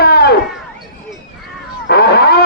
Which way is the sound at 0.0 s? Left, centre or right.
Left.